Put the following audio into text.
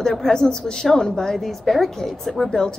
Their presence was shown by these barricades that were built.